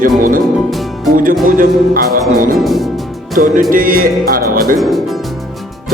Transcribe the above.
30063 9760.